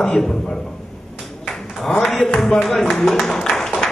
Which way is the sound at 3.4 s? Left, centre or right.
Centre.